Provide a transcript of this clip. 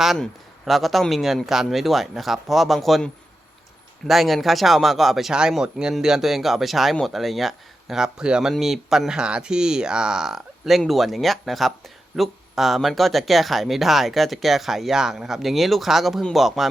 1,000 เราก็ต้องมีเงินกันไว้ด้วยนะครับ เพราะว่าบางคน ได้เงินค่าเช่ามาก็เอาไปใช้หมด เงินเดือนตัวเองก็เอาไปใช้หมดอะไรเงี้ยนะครับเผื่อมันมีปัญหาที่ เร่งด่วนอย่างเงี้ยนะครับลูกมันก็จะแก้ไขไม่ได้ก็จะแก้ไขยากนะครับ อย่างนี้ลูกค้าก็เพิ่งบอกมา